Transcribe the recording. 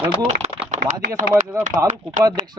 ರಘು, ಮಾದಿಗ ಸಮಾಜದ ತಾಲೂಕು ಉಪಾಧ್ಯಕ್ಷ.